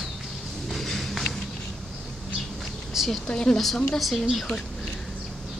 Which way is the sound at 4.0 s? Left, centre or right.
Centre.